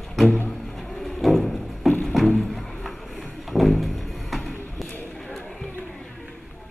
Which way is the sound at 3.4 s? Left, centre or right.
Centre.